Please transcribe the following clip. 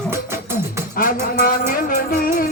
આજ માં મેલડી.